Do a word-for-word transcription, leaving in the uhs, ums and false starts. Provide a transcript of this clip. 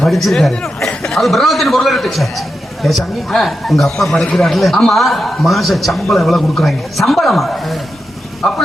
படிச்சிருக்காரு. அது பிரணவத்தின் பொருள் இருக்கு. ஏ சாமி, ஆ. உங்க அப்பா படிக்கிறாருல்ல? ஆமா. மாச சம்பளம் எவ்வளவு கொடுக்குறாங்க? சம்பளமா? அப்ப.